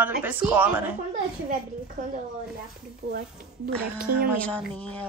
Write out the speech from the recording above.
Ir pra escola, né? Quando eu estiver brincando, eu vou olhar pro buraquinho. Ah, uma janela.